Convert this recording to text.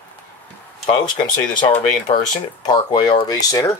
Folks, come see this RV in person at Parkway RV Center.